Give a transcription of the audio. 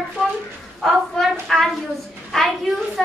Form of verb are used. I give.